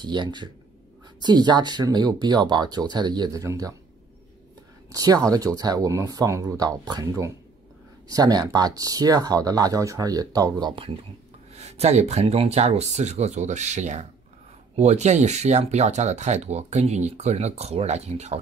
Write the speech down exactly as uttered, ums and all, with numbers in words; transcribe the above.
腌制。自己家吃没有必要把韭菜的叶子扔掉。切好的韭菜我们放入到盆中，下面把切好的辣椒圈也倒入到盆中，再给盆中加入四十克左右的食盐。我建议食盐不要加的太多，根据你个人的口味来进行调。